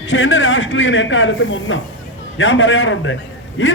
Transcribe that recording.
പക്ഷെ എന്റെ രാഷ്ട്രീയം എക്കാലത്തും ഒന്ന്. ഞാൻ പറയാറുണ്ട്, ഈ